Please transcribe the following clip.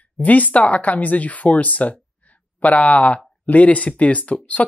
Vista a camisa de força para ler esse texto. Só